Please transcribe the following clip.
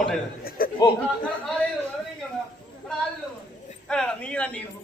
ഓ. നീ തന്നെ.